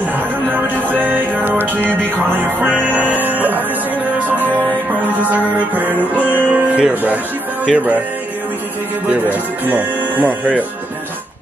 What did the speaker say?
Like I'm not with the fake, gotta watch who you be calling your friend. But I can see that it's okay, probably 'cause I got a pair to win. Here, bruh. Here, bruh. Here, bruh. Come on. Come on, hurry up.